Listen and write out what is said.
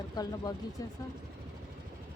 સર્કલનો બગીચો છે.